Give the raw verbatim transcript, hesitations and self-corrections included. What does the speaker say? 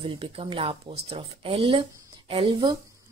Will become l'apostrophe L, elve.